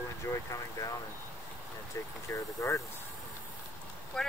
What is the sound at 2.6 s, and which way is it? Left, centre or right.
Speech, left.